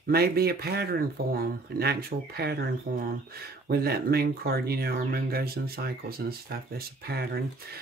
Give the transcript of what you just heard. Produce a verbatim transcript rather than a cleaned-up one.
Maybe a pattern for them, an actual pattern for them with that moon card, you know, our moon goes in cycles and stuff. That's a pattern.